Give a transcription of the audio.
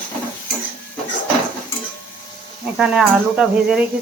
এখানে আলুটা ভেজে রেখেছি।